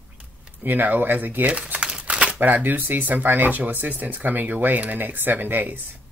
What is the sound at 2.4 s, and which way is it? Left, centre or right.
Speech, right.